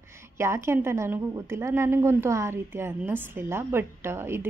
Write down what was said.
ಯಾಕೆ ಅಂತ ನನಗೂ ಗೊತ್ತಿಲ್ಲ, ನನಗಂತೂ ಆ ರೀತಿ ಅನ್ನಿಸ್ಲಿಲ್ಲ. ಬಟ್ ಇದು.